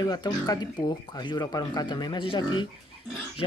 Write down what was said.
Até um bocado de porco, as duras para um bocado também, mas essas daqui já.